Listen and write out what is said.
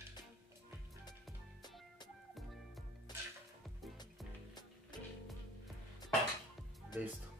Listo.